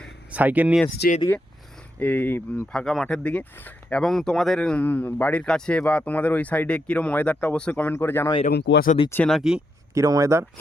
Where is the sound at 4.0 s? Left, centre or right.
Centre.